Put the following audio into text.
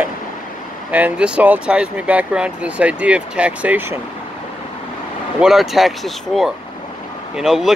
And this all ties me back around to this idea of taxation. What are taxes for? You know, look.